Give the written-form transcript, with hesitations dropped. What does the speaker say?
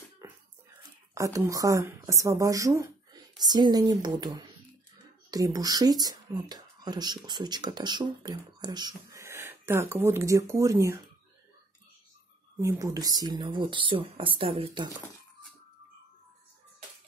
от мха освобожу, сильно не буду требушить. Вот, хороший кусочек отошел, прям хорошо. Так, вот где корни, не буду сильно. Вот, все, оставлю так.